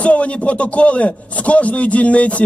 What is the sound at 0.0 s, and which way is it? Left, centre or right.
A man's voice, left.